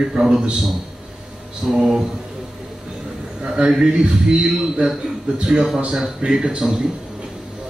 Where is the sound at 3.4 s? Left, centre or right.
Right.